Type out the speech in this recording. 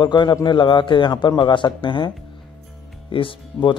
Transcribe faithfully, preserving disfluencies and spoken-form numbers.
Coin अपने लगा के यहाँ पर मंगा सकते हैं इस बोतल।